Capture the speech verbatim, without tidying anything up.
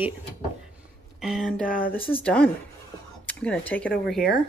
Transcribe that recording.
And uh, this is done. I'm gonna take it over here.